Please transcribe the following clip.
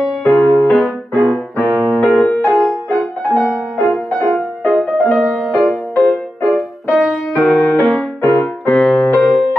(no speech)